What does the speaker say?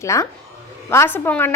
வாசப்பொங்கன்னா.